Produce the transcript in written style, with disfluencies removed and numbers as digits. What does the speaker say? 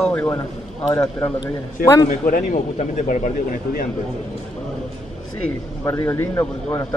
Y bueno, ahora esperar lo que viene. Llega con mejor ánimo justamente para el partido con Estudiantes. Sí, un partido lindo porque bueno, está.